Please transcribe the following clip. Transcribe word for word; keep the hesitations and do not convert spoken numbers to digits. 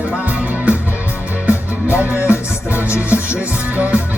Mam. Mogę stracić wszystko.